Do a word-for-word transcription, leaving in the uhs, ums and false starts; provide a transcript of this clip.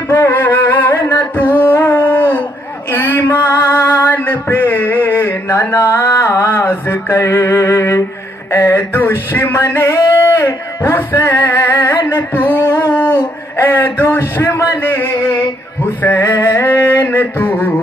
न तू, ईमान पे न नाज कर। ए दुश्मने हुसैन तू, ए दुश्मने हुसैन तू।